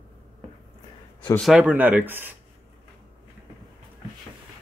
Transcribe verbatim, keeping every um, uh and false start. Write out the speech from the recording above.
So cybernetics.